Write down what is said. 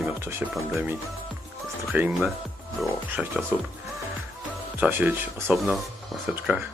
W czasie pandemii jest trochę inne. Było 6 osób. Trzeba siedzieć osobno w maseczkach.